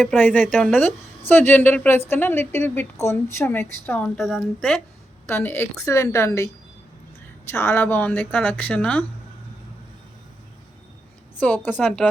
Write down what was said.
Price అయితే ఉండదు. So general price కన్నా లిటిల్ బిట్ కొంచెం ఎక్స్ట్రా ఉంటుంది అంతే. కానీ ఎక్సలెంట్ అండి, చాలా బాగుంది కలెక్షన్. సో ఒకసారి డ్రెస్.